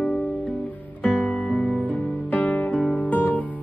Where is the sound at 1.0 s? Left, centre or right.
Left.